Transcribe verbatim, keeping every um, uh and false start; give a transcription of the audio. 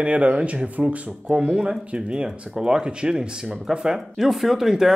Peneira anti-refluxo comum, né, que vinha, você coloca e tira em cima do café. E o filtro interno.